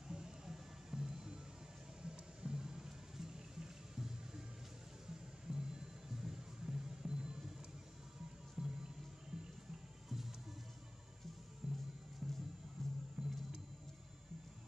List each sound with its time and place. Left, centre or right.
0.1 s a sound: right
0.5 s music: centre
5.5 s music: right
8.6 s music: centre
10.0 s music: centre
11.6 s music: centre
12.8 s music: centre